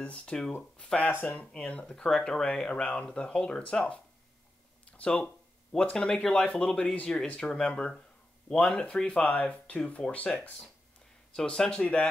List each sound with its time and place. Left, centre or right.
0.0 s speech: centre
1.1 s speech: left
2.0 s speech: centre